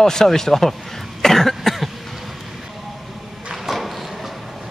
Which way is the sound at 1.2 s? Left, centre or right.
Centre.